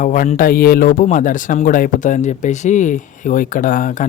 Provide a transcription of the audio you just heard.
వంట అయ్యేలోపు మా దర్శనం కూడా అయిపోతుంది అని చెప్పేసి ఇగో ఇక్కడ.